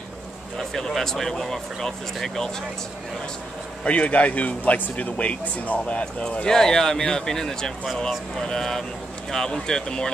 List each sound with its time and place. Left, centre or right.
0.6 s speech: centre
3.8 s speech: left
6.4 s speech: centre